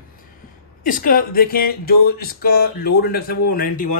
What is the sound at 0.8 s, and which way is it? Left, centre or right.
A man's voice, left.